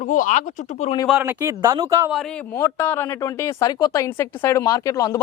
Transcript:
ఆకు చుట్టు పురుగు నివారణకి ధనుకా వారి మోటార్ అనేటువంటి సరికొత్త ఇన్సెక్టిసైడ్ మార్కెట్లో అందుబాటులో.